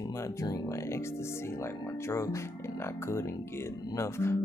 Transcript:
My dream, my ecstasy, like my drug, and I couldn't get enough.